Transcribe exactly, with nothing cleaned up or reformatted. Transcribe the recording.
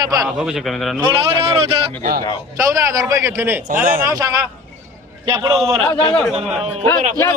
हा, बघू शकता मित्रांनो. सोळावर व्यवहार होता. चौदा हजार रुपये घेतलेले. दादा, नाव सांगा. त्या पुढे उभं राहा. उभं राहा.